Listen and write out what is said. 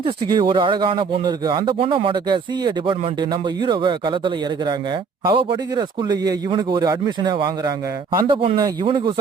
சயின்டிஸ்டுக்கு ஒரு அழகான பொண்ணு இருக்கு. அந்த பொண்ணை மடக்க சிஏ டிபார்ட்மெண்ட் நம்ம ஹீரோவை களத்துல இறக்குறாங்க. அவ படிக்கிற ஸ்கூல்லயே இவனுக்கு ஒரு அட்மிஷனை வாங்குறாங்க. அந்த பொண்ணு இவனுக்கு.